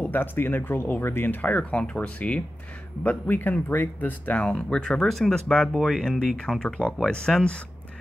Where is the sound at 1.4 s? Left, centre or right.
Left.